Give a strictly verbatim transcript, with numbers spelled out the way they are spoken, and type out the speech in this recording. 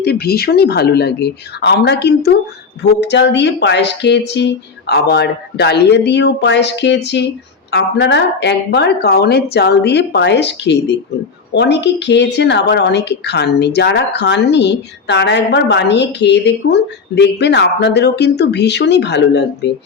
ভীষণই ভালো লাগে। আমরা কিন্তু ভোগ চাল দিয়ে পায়েস খেয়েছি, আবার ডালিয়া দিয়েও পায়েস খেয়েছি। আপনারা একবার কাউনের চাল দিয়ে পায়েস খেয়ে দেখুন। অনেকে খেয়েছেন, আবার অনেকে খাননি। যারা খাননি তারা একবার বানিয়ে খেয়ে দেখুন, দেখবেন আপনাদেরও কিন্তু ভীষণই ভালো লাগবে।